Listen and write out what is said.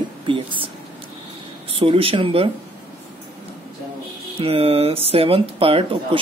Px. Solution number seventh part of question.